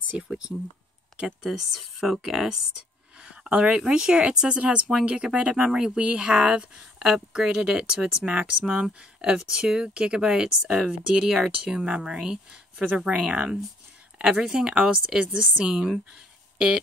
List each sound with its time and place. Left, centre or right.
1.4 s speech: centre
3.3 s speech: centre